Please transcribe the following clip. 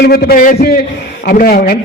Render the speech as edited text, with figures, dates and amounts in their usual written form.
గుర్తుపై వేసి అప్పుడు.